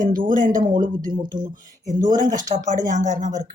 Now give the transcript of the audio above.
എന്തോരം എന്റെ മോള് ബുദ്ധിമുട്ടുന്നു, എന്തോരം കഷ്ടപ്പാട് ഞാൻ കാരണം അവർക്ക്.